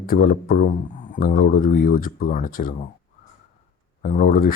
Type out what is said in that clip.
പലപ്പോഴും നിങ്ങളോടൊരു വിയോജിപ്പ് കാണിച്ചിരുന്നു, നിങ്ങളോടൊരു.